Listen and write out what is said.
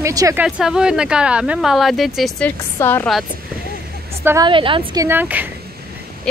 Միջոկալցավոյ նկարամ է, մալադեց ես ծեր կսառած։ Ստեղավ էլ անցկենանք։